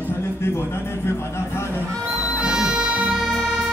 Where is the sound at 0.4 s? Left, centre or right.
Left.